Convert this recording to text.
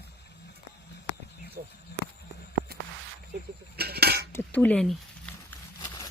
তো তুলে নি।